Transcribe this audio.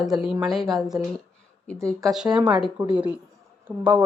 ಮಳೆಗಾಲದಲ್ಲಿ ಇದು ಕಷಾಯ ಮಾಡಿ ಕುಡೀರಿ, ತುಂಬ.